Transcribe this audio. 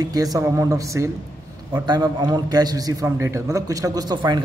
Case of amount of sale और time of amount cash receive from debtor, मतलब कुछ ना कुछ तो फाइंड।